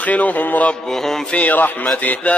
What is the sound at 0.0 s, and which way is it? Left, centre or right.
Mantra, left.